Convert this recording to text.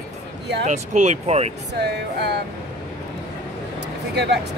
Yeah. The schooling part. So if we go back to